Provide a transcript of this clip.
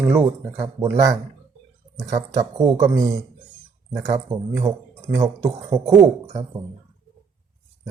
งรูดนะครับบนล่าง นะครับ จับคู่ก็มี นะครับผมมี6 ตุ6คู่ครับผม